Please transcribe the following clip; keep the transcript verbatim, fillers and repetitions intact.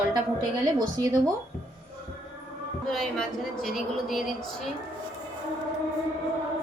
জলটা ফুটে গেলে বসিয়ে দেবো। বন্ধুরা, এই মাঝখানে চেরিগুলো দিয়ে দিচ্ছি।